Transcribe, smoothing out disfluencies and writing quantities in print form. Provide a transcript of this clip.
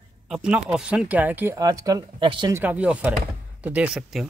अपना ऑप्शन क्या है कि आजकल एक्सचेंज का भी ऑफर है, तो देख सकते हो।